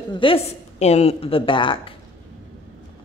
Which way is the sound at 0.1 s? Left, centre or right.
Left.